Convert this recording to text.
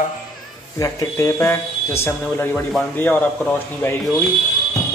Electric tape है जिससे हमने वो लड़ी बड़ी बांध दी है और आपको रोशनी बह रही होगी।